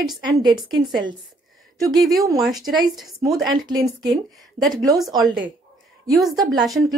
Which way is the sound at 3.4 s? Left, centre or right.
Centre.